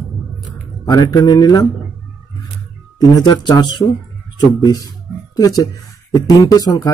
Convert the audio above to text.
আর একটা নিয়ে নিলাম 3424, ঠিক আছে। এই তিনটে সংখ্যা।